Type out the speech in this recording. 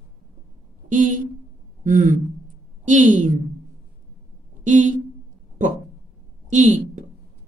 E, N, in. E, P, eep.